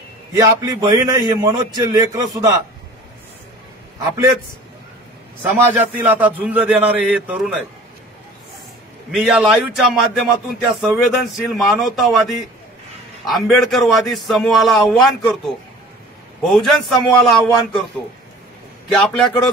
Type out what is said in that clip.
ही आपली बहीण आहे, हे मनोजचे लेकरं सुद्धा आपलेच समाजातील आता झुंज देणारे हे तरुण आहेत. मी या लाईव्हच्या माध्यमातून त्या संवेदनशील मानवतावादी आंबेडकरवादी समूहाला आव्हान करतो, बहुजन समूहाला आव्हान करतो की आपल्याकडं.